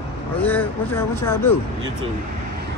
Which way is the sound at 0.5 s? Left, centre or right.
Centre.